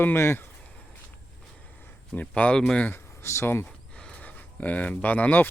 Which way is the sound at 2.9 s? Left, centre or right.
Left.